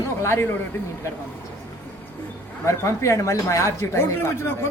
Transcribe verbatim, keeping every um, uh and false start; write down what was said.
ఒక lorry load ఒకటి మీ ఇంటికాడ పంపించేస్తాను. మరి పంపించండి, మళ్ళీ మా యాప్ టైం అయిపోతుంది.